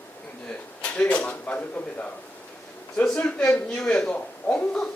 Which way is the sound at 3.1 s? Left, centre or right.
Left.